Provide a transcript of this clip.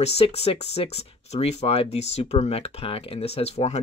66635, the Super Mech Pack, and this has 400.